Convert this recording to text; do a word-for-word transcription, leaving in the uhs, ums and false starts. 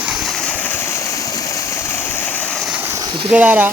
మిత్రులారా.